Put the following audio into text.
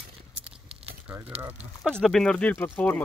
Kaj bi rabili? Pač da bi naredili platformo.